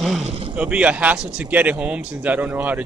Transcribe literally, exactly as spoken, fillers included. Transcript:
It'll be a hassle to get it home since I don't know how to.